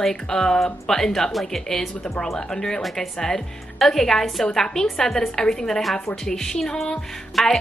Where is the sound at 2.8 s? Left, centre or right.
Centre.